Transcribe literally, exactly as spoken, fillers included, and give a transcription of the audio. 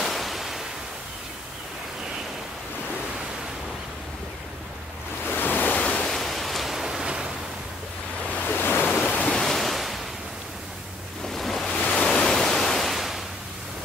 (no speech)